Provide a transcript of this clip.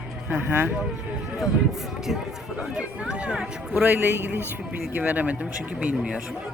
Hı hı. Cenneti falan çok muhteşem çıkıyor. Burayla ilgili hiçbir bilgi veremedim çünkü bilmiyorum.